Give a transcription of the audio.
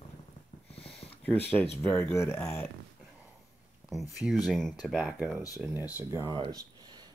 Curastate's very good at infusing tobaccos in their cigars.